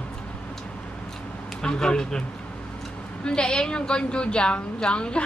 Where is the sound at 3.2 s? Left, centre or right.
Left.